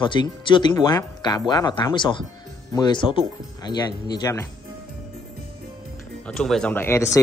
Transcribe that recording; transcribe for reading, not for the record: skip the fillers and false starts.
Sò chính, chưa tính bù áp, cả bù áp là 80 sò, 16 tụ. Anh em nhìn cho em này. Nói chung về dòng đẩy ETC.